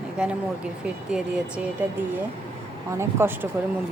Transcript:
এখানে মুরগির ফিড দিয়ে দিয়েছি। এটা দিয়ে অনেক কষ্ট করে মুরগি।